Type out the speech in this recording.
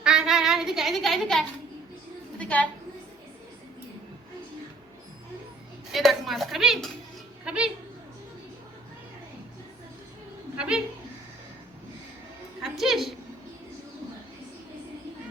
আয় আয় আয়, এদিকে আয়, এদিকে আয়, এদিকে আয়, এদিকে আয়। এ দেখ মাছ, খাবি? খাবি? খাবি? খাচ্ছিস?